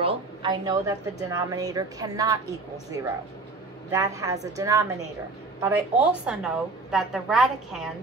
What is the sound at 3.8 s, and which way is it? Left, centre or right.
A woman's voice, centre.